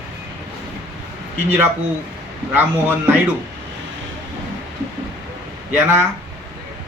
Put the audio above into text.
Kinjarapu Rammohan Naidu यांना.